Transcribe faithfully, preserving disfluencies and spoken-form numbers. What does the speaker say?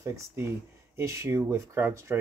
Fix the issue with CrowdStrike.